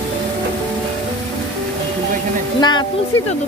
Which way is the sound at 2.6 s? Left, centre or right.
Centre.